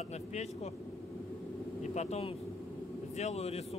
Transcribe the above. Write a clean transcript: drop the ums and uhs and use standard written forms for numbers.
В печку и потом сделаю рисунок.